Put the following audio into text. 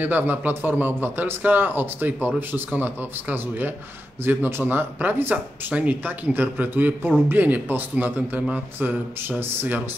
Niedawna Platforma Obywatelska, od tej pory wszystko na to wskazuje, Zjednoczona Prawica. Przynajmniej tak interpretuje polubienie postu na ten temat przez Jarosława.